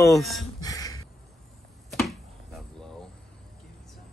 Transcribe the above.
That was low.